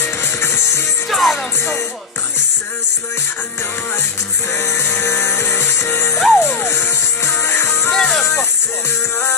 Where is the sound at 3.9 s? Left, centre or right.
Left.